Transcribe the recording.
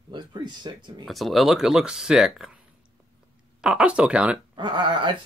It looks pretty sick to me. It looks sick. I'll still count it.